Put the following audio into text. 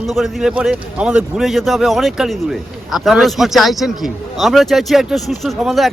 বন্ধ করে দিলে পরে আমাদের ঘুরে যেতে হবে অনেকখানি দূরে। আপনারা কি চাইছেন কি? আমরা চাইছি একটা সুষ্ঠু সমাধান।